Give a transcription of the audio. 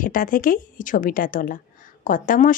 সেটা থেকেই এই ছবিটা তোলা। কর্তামশাই।